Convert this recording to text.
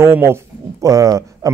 Normal.